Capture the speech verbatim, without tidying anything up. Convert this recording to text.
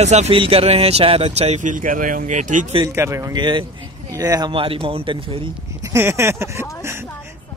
ऐसा फील कर रहे हैं, शायद अच्छा ही फील कर रहे होंगे, ठीक फील कर रहे होंगे। ये हमारी माउंटेन फेरी।